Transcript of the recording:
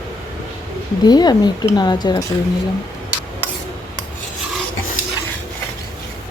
দিয়ে আমি একটু নাড়াচাড়া করে নিলাম।